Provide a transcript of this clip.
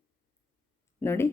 ನೋಡಿ.